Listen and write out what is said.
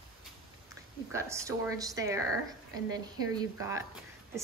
You've got storage there, and then here you've got the